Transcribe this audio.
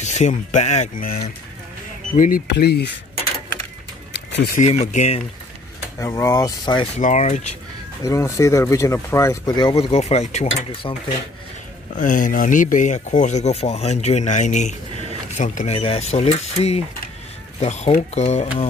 To see him back, man. Really pleased to see him again at Ross, size large. They don't say the original price, but they always go for like 200 something. And on eBay, of course, they go for 190, something like that. So let's see the Hoka.